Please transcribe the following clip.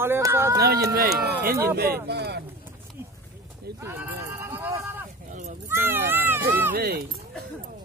Nah, Jinbei, ini Jinbei. Itu Jinbei. Kalau buka Jinbei.